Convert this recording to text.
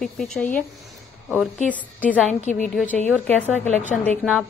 Pick पे चाहिए और किस डिज़ाइन की वीडियो चाहिए और कैसा कलेक्शन देखना आप।